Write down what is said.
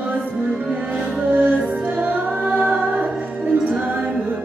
Would never start, and time would.